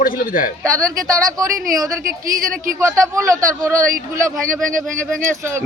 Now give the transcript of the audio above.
করেছিল বিধায়ক? তাদেরকে তাড়া করিনি, ওদেরকে কি যেন কি কথা বললো, তারপর ওরা ইটগুলো ভেঙে ভেঙে ভেঙে ভেঙে।